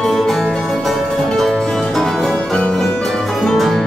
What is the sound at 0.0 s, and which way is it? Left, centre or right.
Music, centre.